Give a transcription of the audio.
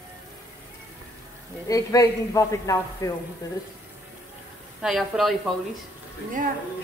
Ik weet niet wat ik nou film, dus. Nou ja, vooral je folies. Ja.